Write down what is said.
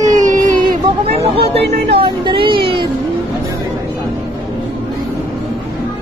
Baka may makuha tayo 900.